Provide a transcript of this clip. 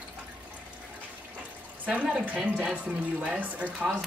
7 out of 10 deaths in the U.S. are caused